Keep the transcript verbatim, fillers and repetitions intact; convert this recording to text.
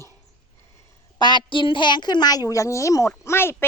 ปาดกินแทงขึ้นมาอยู่อย่างนี้หมดไม่เป็น